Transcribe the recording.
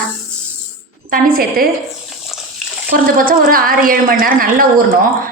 தண்ணி சேர்த்து குறைஞ்சபட்சம் ஒரு 6-7 மணி நேரம் நல்லா ஊறணும்.